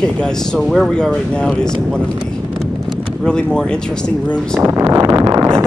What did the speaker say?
Okay guys, so where we are right now is in one of the really more interesting rooms in